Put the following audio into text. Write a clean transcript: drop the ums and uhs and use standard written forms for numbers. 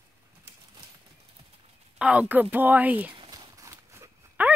Oh, good boy.